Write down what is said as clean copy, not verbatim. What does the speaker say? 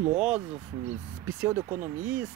Filósofos, pseudo-economistas.